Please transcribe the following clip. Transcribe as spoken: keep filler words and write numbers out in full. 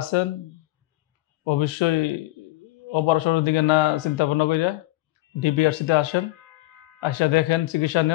আছেন অবশ্যই অপারেশনের দিকে না চিন্তা ভাবনা করে ডিপিআরসিতে আসেন, আসা দেখেন, চিকিৎসা নেন।